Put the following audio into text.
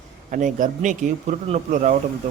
అనే గర్భిణికి పురిటి నొప్పులు రావడంతో.